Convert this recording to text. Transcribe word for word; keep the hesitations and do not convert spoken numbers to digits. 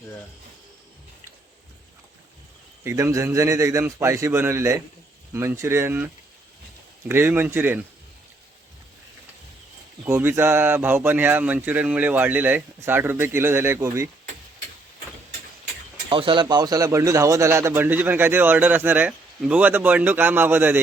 एकदम झणझणीत, एकदम स्पायसी बनवलेलं आहे मंचुरियन, ग्रेव्ही मंचुरियन. कोबीचा भाव पण ह्या मंचुरियनमुळे वाढलेला आहे, साठ रुपये किलो झाले आहे कोबी. पावसाला पावसाला बंडू धावत आला. आता बंडूची पण काहीतरी ऑर्डर असणार आहे. बघू आता बंडू काय मागवत आहे ते.